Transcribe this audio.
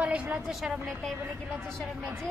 বলে লজ্জা শরম নেই, তাই বলে কি লজ্জা শরম নেই? যে।